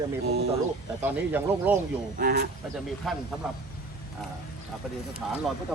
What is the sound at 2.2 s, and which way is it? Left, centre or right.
Speech, right.